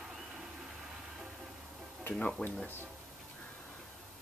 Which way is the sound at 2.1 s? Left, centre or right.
Centre.